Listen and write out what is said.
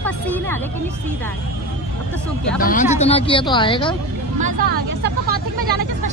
पसीने आ गए, can you see that? अब तो सूख गया। डांस इतना किया तो आएगा। मजा आ गया। सबको कौथिक में जाना चाहिए।